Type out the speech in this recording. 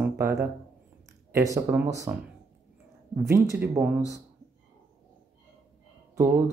Para esta promoção. 20 de bônus todo.